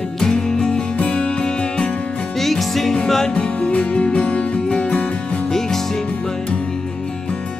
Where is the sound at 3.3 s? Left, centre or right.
Left.